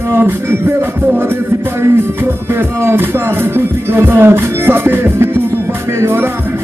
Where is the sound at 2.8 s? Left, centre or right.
Right.